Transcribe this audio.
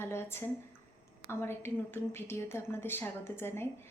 ভালো আছেন। আমার একটি নতুন ভিডিওতে আপনাদের স্বাগত জানাই।